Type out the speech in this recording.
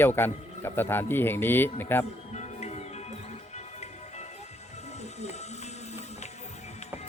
ยวกันกับสถานที่แห่งนี้นะครับ